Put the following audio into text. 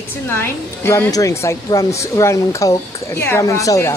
To 9. Rum drinks like rum and Coke, and rum and soda.